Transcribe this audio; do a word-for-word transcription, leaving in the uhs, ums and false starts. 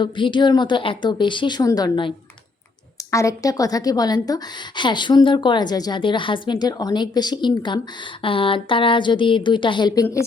ভিডিওর মতো এত বেশি সুন্দর নয়। আরেকটা কথা কি বলেন তো, হ্যাঁ, সুন্দর করা যায় যাদের হাজব্যান্ডের অনেক বেশি ইনকাম, তারা যদি দুইটা হেল্পিং।